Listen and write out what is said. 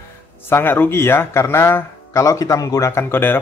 Sangat rugi ya, karena kalau kita menggunakan kode